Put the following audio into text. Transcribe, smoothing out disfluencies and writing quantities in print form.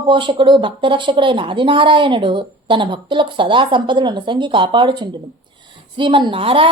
పోషకుడు, భక్తరక్షకుడైన ఆదినారాయణుడు తన భక్తులకు సదా సంపదలను నొసంగి కాపాడుచుండును. శ్రీమన్నారాయణ.